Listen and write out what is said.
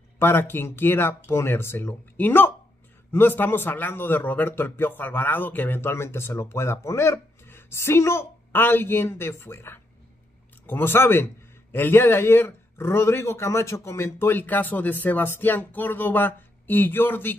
para quien quiera ponérselo. Y no, no estamos hablando de Roberto el Piojo Alvarado, que eventualmente se lo pueda poner, sino alguien de fuera. Como saben, el día de ayer Rodrigo Camacho comentó el caso de Sebastián Córdova y Jordi.